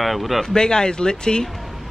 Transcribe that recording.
What up? Bay got his lit tea.